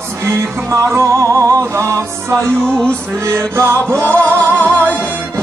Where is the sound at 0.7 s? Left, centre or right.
Right.